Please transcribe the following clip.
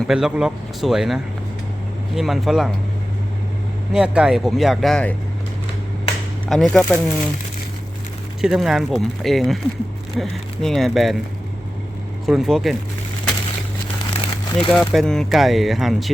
เป็นล็อกๆ สวยนะ นี่มันฝรั่ง เนี่ยไก่ผมอยากได้ อันนี้ก็เป็นที่ทำงานผมเอง นี่ไงแบรนด์ครุนโฟเกนนี่ก็เป็นไก่หั่นชิ้น